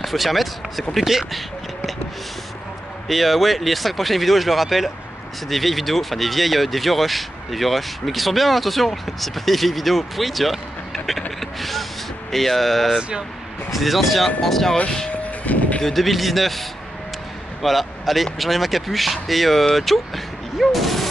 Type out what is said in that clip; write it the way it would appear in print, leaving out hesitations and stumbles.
Faut s'y remettre, c'est compliqué. Et ouais, les 5 prochaines vidéos, je le rappelle, c'est des vieilles vidéos, enfin des vieilles, des vieux rushs, des vieux rushs, mais qui sont bien, attention, c'est pas des vieilles vidéos pourries, tu vois. Et c'est des anciens rushs de 2019. Voilà, allez, j'enlève ma capuche et tchou. You.